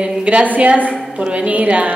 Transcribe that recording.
Gracias por venir a